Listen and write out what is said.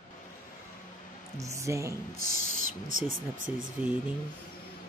Gente, não sei se dá pra vocês verem.